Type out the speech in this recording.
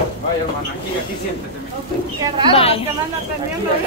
Vaya, hermana, aquí siéntese. Qué raro, que me anda atendiendo.